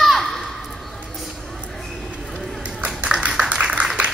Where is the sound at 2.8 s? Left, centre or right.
Right.